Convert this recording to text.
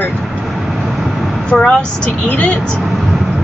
For us to eat it.